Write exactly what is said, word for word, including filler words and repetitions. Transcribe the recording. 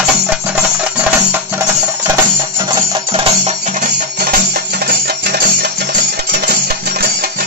(no speech)